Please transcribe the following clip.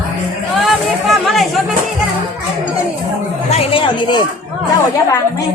เออ มีความมาไลฟ์สดมาที่กัน ได้แล้วนี่ดิ เจ้าอย่าบังแม่